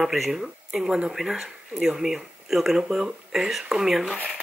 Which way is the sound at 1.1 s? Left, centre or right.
Centre.